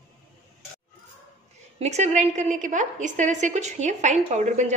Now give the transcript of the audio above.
Mixer grind करने के बाद इस तरह से कुछ ये फाइन पाउडर बन जाता।